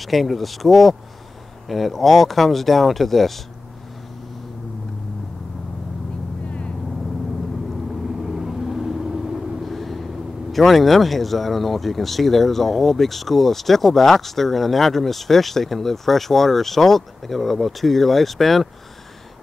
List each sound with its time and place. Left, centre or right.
0.0 s speech: centre
6.4 s vehicle: left
8.2 s vehicle: centre
9.7 s vehicle: centre
10.5 s speech: centre